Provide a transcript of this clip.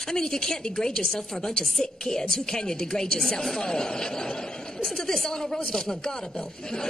I mean, if you can't degrade yourself for a bunch of sick kids, who can you degrade yourself for? Listen to this, Eleanor Roosevelt in a garter belt.